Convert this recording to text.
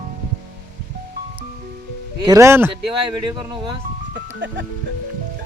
किरण. Video करू नकोस.